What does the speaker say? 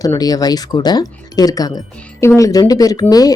தன்னுடைய ஒய்ஃப் கூட இருக்காங்க. இவங்களுக்கு ரெண்டு பேருக்குமே